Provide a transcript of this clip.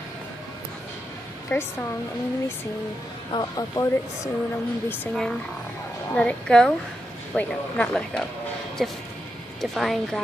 First song I'm going to be singing, I'll upload it soon. I'm going to be singing Let It Go. Wait, no, not Let It Go. Defying Gravity.